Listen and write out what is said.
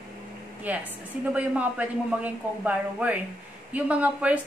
Yes. Sino ba yung mga pwede mo maging co-borrower? Yung mga first